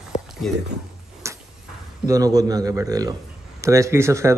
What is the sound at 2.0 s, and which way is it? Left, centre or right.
Speech, centre.